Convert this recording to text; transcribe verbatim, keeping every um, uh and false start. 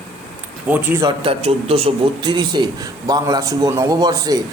পঁচিশ অর্থাৎ চোদ্দোশো বত্রিশে বাংলা শুভ নববর্ষে।